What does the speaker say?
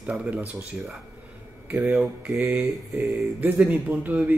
De la sociedad. Creo que desde mi punto de vista,